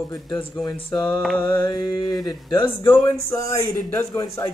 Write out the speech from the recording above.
Hope it does go inside. It does go inside. It does go inside.